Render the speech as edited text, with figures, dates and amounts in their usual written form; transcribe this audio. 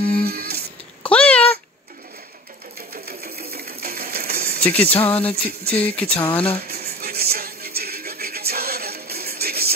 Clear. Tikitana, tikitana.